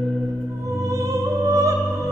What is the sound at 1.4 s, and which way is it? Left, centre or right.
Opera, right.